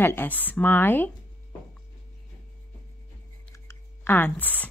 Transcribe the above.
ال s، my aunts.